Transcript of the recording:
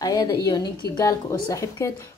Ayada iyo ninkii gaalka oo saaxiibkeed.